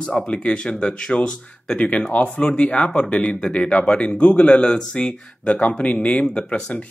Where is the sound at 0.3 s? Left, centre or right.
Left.